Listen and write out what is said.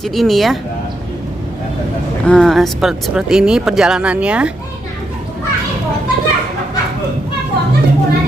Ini ya. Seperti ini perjalanannya.